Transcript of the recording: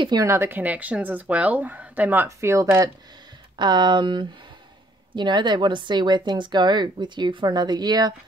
If you're in other connections as well, they might feel that, you know, they want to see where things go with you for another year.